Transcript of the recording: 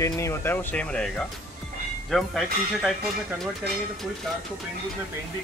Change नहीं होता है, वो सेम रहेगा। जब हम टाइप 3 से टाइप 4 में कन्वर्ट करेंगे तो पूरी कार को पेंट बूथ में पेंट भी।